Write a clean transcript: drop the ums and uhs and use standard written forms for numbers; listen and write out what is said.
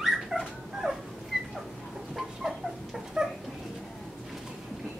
(no speech)